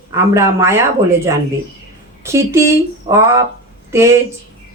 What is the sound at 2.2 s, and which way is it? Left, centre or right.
Speech, centre.